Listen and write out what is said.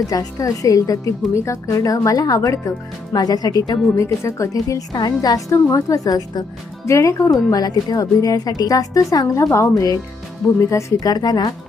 जास्त असेल तर ती भूमिका करणं मला आवडतं. माझ्यासाठी त्या भूमिकेचं कथेतील स्थान जास्त महत्त्वाचं असतं, जेणेकरून मला तिथे अभिनयासाठी जास्त चांगला वाव मिळेल. भूमिका स्वीकारताना.